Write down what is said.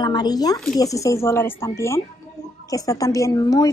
La amarilla, 16 dólares también, que está también muy